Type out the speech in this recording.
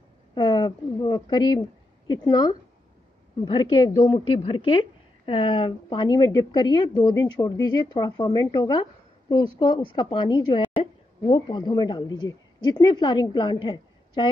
करीब इतना भर के, 2 मुट्ठी भर के पानी में डिप करिए, 2 दिन छोड़ दीजिए, थोड़ा फर्मेंट होगा तो उसका पानी जो है वो पौधों में डाल दीजिए। जितने फ्लावरिंग प्लांट हैं, चाहे।